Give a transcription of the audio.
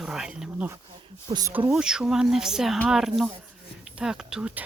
Натуральне, воно поскручуване все гарно. Так, тут.